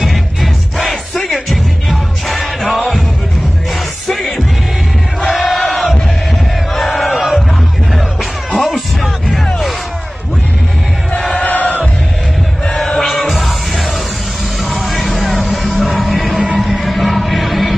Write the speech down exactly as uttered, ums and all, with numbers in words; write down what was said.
Sing it. Kicking your can all over the place. Sing it. We will, we will rock you. Oh shit. We will, we will rock you.